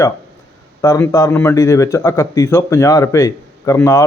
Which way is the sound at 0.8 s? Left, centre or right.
Centre.